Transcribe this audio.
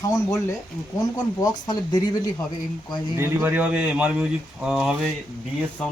Sound বললে কোন কোন বক্স তাহলে ডেলিভারি হবে এই কয়েকদিনের মধ্যে? ডেলিভারি হবে এমআর মিউজিক হবে, বিএস সাউন্ড।